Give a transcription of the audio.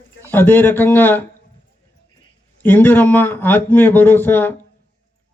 అదే రకంగా ఇందిరమ్మ ఆత్మీయ భరోసా.